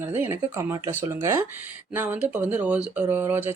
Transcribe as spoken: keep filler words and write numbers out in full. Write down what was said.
எனக்கு கமெண்ட்டில் சொல்லுங்கள். நான் வந்து இப்போ வந்து ரோஸ் ரோ ரோஜா.